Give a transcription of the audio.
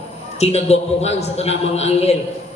Kinagwapuhan sa tanang mga anghel.